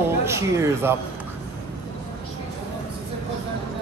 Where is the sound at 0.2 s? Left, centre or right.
Centre.